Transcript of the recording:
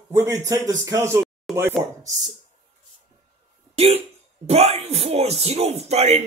We will take this castle by force. You by force, you don't fight.